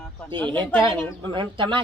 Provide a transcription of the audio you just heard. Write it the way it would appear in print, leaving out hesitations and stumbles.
ติเห็นแต่มันจะมา